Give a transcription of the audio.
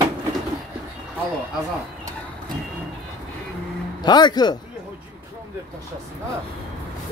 Alo, Azan. Haykı. Hoci ikrom deb tashlasin ha.